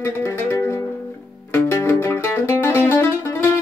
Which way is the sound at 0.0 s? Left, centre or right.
Left.